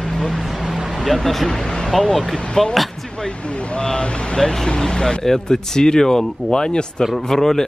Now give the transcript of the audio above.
Вот я даже по локти войду, а дальше никак. Это Тирион Ланнистер в роли